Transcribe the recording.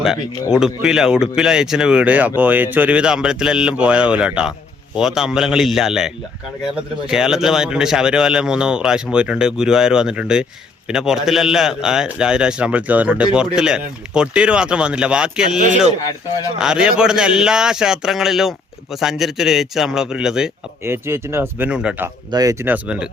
ഉടുപ്പില ചേച്ചിന്റെ വീട്. അപ്പോ ചേച്ചി ഒരുവിധം അമ്പലത്തിലെല്ലാം പോയതാ പോലെ കേട്ടാ. പോകാത്ത അമ്പലങ്ങളില്ല അല്ലേ? കേരളത്തിൽ വന്നിട്ടുണ്ട്. ശബരിമല 3 പ്രാവശ്യം പോയിട്ടുണ്ട്. ഗുരുവായൂർ വന്നിട്ടുണ്ട്. പിന്നെ പുറത്തിലെല്ലാം രാജരാജേശ്വര അമ്പലത്തിൽ വന്നിട്ടുണ്ട്. പുറത്തിലെ കൊട്ടിയൂർ മാത്രം വന്നില്ല. ബാക്കിയെല്ലാം അറിയപ്പെടുന്ന എല്ലാ ക്ഷേത്രങ്ങളിലും ഇപ്പൊ സഞ്ചരിച്ചൊരു ഏച്ചി നമ്മളൊപ്പം ഉള്ളത്. ഏച്ചിന്റെ ഹസ്ബൻഡും ഉണ്ട് കേട്ടോ. ഇതാ ഏച്ചിന്റെ ഹസ്ബൻഡ്.